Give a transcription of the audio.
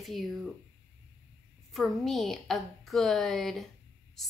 For me, a good